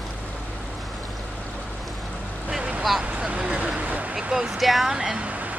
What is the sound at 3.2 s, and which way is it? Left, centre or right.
Vehicle, centre.